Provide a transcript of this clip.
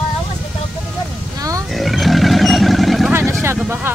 No? Gabaha na siya, gabaha.